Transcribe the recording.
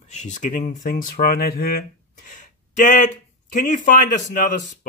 She's getting things thrown at her. Dad, can you find us another spot?